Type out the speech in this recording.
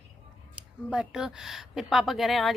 But फिर पापा कह रहे हैं आज।